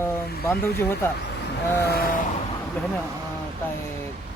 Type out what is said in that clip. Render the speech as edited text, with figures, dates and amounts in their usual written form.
बांधव जे होता आपलं हे ना काय.